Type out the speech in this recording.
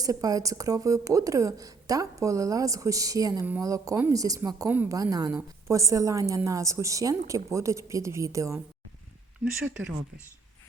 Посипаю цукровою пудрою та полила згущеним молоком зі смаком банану. Посилання на згущенки будуть під відео. Ну що ти робиш?